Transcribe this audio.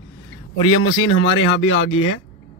और ये मशीन हमारे यहाँ भी आ गई है।